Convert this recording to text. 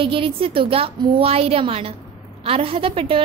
ശേഖരിച്ച തുക 3000 ആണ്. അർഹതപ്പെട്ടവർ.